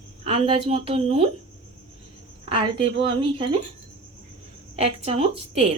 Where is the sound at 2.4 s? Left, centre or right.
Centre.